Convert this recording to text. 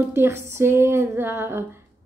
Terceira.